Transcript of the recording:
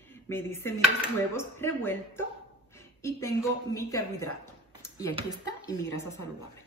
Me dice mis dos huevos revueltos y tengo mi carbohidrato. Y aquí está, y mi grasa saludable.